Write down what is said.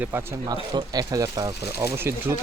পাচ্ছেন মাত্র 1000 টাকা করে। অবশ্যই দ্রুত।